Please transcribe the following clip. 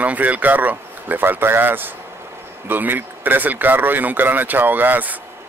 No enfría el carro, le falta gas. 2003 el carro y nunca le han echado gas.